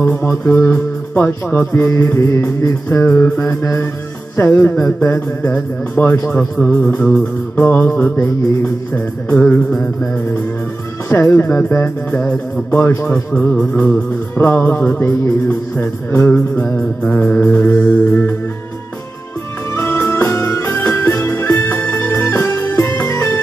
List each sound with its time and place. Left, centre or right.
0.0 s music: left
2.1 s a man's voice: left
3.2 s music: left
3.6 s a man's voice: left
4.4 s music: left
11.1 s a man's voice: left
11.7 s music: left
12.3 s a man's voice: left
13.4 s music: centre
19.7 s music: left